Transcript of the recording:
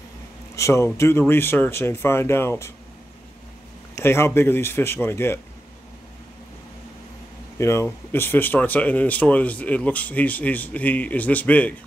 So do the research and find out, hey, how big are these fish going to get? You know, this fish starts out, and in the store, it looks, he is this big.